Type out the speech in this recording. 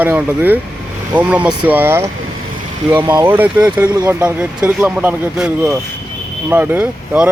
ఉంటుంది. ఓం నమ శివాయ. ఇదిగో మా వాడైతే చెరుకులు కొనడానికి, చెరుకులు అమ్మడానికి అయితే ఇదిగో ఉన్నాడు. ఎవరైనా.